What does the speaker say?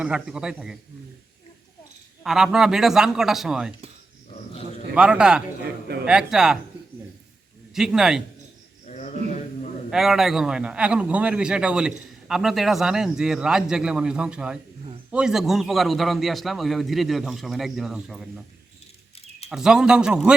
ঘাটতি কোথায় থাকে? আর আপনারা বেডে যান কটার সময়? 12টা, 1টা, ঠিক নাই, 11টায় ঘুম হয় না। এখন ঘুমের বিষয়টা বলি, আপনারা তো এটা জানেন যে রাত জাগলে মানুষ ধ্বংস হয়। ওই যে ঘুম পোকার উদাহরণ দিয়ে আসলাম, ওইভাবে ধীরে ধীরে ধ্বংস হবেন, একদিনে ধ্বংস হবেন না। আর যখন ধ্বংস হয়ে